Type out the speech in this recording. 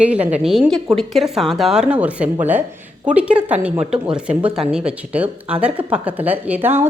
இல்லைங்க, நீங்கள் குடிக்கிற சாதாரண ஒரு செம்பில் குடிக்கிற தண்ணி மட்டும் ஒரு செம்பு தண்ணி வச்சுட்டு அதற்கு பக்கத்தில் ஏதாவது